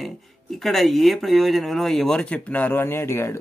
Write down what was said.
ఇక్కడ ఏ ప్రయోజన విలువ ఎవరు చెప్పినారు అని అడిగాడు.